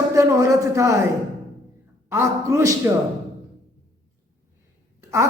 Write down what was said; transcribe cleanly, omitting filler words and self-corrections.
શબ્દનો અર્થ થાય આકૃષ્ટ.